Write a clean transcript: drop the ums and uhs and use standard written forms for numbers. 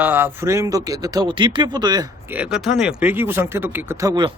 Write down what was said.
프레임도 깨끗하고 DPF도 깨끗하네요. 배기구 상태도 깨끗하고요.